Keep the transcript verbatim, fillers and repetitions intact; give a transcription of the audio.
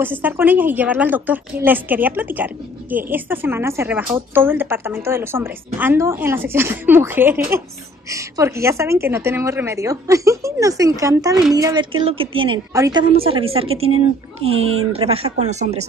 Pues estar con ella y llevarla al doctor. Les quería platicar que esta semana se rebajó todo el departamento de los hombres. Ando en la sección de mujeres porque ya saben que no tenemos remedio. Nos encanta venir a ver qué es lo que tienen. Ahorita vamos a revisar qué tienen en rebaja con los hombres.